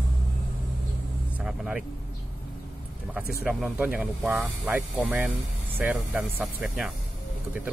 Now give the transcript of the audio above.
Sangat menarik. Terima kasih sudah menonton. Jangan lupa like, comment, share, dan subscribe-nya. Ikuti terus.